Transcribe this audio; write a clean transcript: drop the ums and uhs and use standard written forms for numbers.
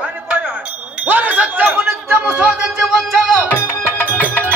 వారి సత్యము నిత్యము శోధించి వచ్చాను.